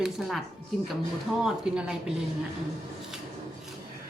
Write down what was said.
เป็นสลัดกินกับหมูทอดกินอะไรไปเลยอย่างเงี้ย